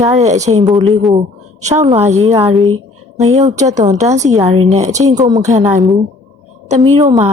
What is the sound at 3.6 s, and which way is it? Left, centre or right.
A woman's voice, right.